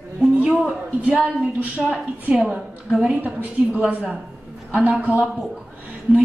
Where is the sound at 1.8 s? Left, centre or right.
Centre.